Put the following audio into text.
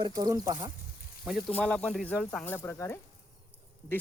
करून पहा, म्हणजे तुम्हाला पण रिझल्ट चांगल्या प्रकारे.